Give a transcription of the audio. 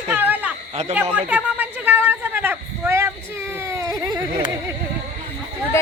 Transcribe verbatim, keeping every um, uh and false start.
गावाला. त्या आता मामाच्या- मोठ्या मामांच्या गावाला जाणार सोय आमची. उद्या.